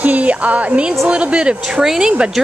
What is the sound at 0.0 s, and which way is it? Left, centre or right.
Speech, right.